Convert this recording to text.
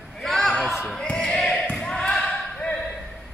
開始。